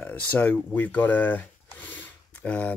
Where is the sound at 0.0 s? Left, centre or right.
Left.